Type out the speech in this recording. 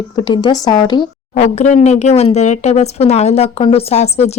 ಬಿಟ್ಬಿಟ್ಟಿದ್ದೆ, ಸಾರಿ. ಒಗ್ಗರಣೆಗೆ 1-2 table spoon oil ಹಾಕ್ಕೊಂಡು ಸಾಸಿವೆ.